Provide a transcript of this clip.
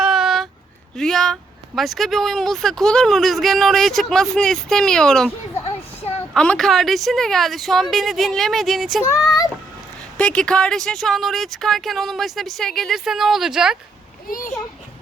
Rüya, başka bir oyun bulsak olur mu? Rüzgarın oraya çıkmasını istemiyorum. Ama kardeşin de geldi. Şu an beni dinlemediğin için. Peki kardeşin şu an oraya çıkarken onun başına bir şey gelirse ne olacak?